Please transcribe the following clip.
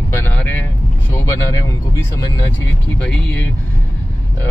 बना रहे हैं, शो बना रहे हैं, उनको भी समझना चाहिए कि भाई ये।